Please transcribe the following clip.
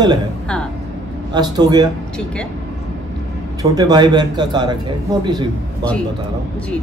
है, हाँ, अस्त हो गया, ठीक है, छोटे भाई बहन का कारक है, मोटी सी बात बता रहा हूँ।